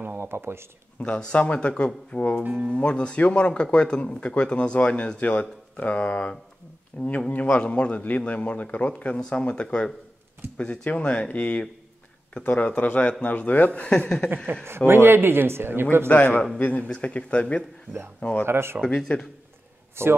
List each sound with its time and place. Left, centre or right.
0.2 s speech: right
0.9 s speech: left
13.7 s speech: left
14.5 s speech: right
16.1 s speech: left
18.4 s speech: right
18.9 s speech: centre
20.0 s speech: right